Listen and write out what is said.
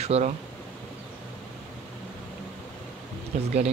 Is getting.